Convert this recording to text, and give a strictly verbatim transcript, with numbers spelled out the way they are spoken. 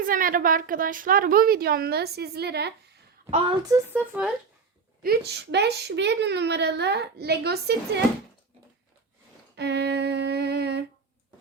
Herkese merhaba arkadaşlar. Bu videomda sizlere altı sıfır üç beş bir numaralı Lego City ee,